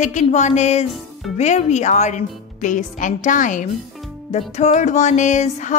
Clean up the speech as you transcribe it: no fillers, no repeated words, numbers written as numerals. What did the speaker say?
Second one is where we are in place and time. The third one is how